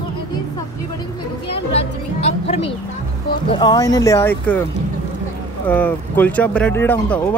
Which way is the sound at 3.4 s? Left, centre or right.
Centre.